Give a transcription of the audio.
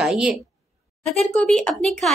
चाहिए। मदर को भी अपने खाने।